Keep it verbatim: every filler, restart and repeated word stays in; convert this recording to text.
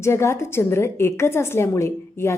जगात चंद्र एकच असल्यामुळे या.